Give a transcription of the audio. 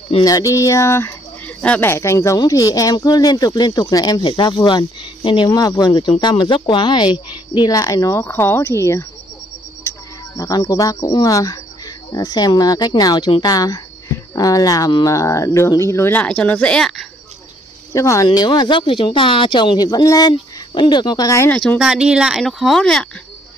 Đi bẻ cành giống thì em cứ liên tục liên tục là em phải ra vườn. Nên nếu mà vườn của chúng ta mà dốc quá thì đi lại nó khó thì bà con cô bác cũng xem cách nào chúng ta làm đường đi lối lại cho nó dễ ạ. Chứ còn nếu mà dốc thì chúng ta trồng thì vẫn lên, vẫn được, có cái là chúng ta đi lại nó khó thôi ạ.